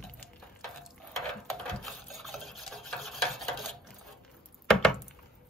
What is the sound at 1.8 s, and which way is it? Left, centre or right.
Rub, centre.